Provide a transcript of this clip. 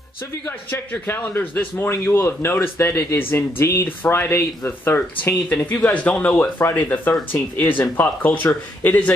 So if you guys checked your calendars this morning, you will have noticed that it is indeed Friday the 13th. And if you guys don't know what Friday the 13th is in pop culture, it is